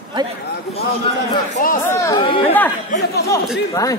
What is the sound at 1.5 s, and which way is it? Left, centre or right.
Speech, left.